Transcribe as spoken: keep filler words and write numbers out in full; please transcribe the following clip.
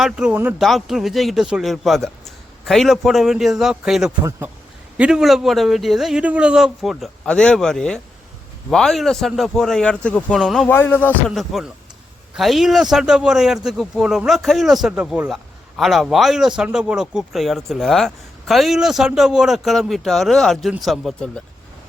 Matter ஒன்று doctor விஜய்கிட்ட சொல்லியிருப்பாங்க. கையில் போட வேண்டியது தான் கையில் போடணும், இடுப்பில் போட வேண்டியதை இடுப்பில் தான் போடணும். அதே மாதிரி வாயில் சண்டை போடுற இடத்துக்கு போனோம்னா வாயில் தான் சண்டை போடணும். கையில் சண்டை போடுற இடத்துக்கு போனோம்னா கையில் சண்டை போடலாம். ஆனால் வாயில் சண்டை போட கூப்பிட்ட இடத்துல கையில் சண்டை போட கிளம்பிட்டார் அர்ஜுன் சம்பத்தில்.